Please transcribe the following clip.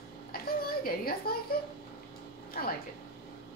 I kind of like it. You guys like it? I like it.